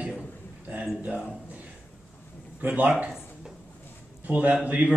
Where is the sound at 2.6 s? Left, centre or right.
Right.